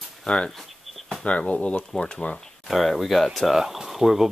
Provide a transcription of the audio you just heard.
All right, we'll look more tomorrow. All right, we got we'll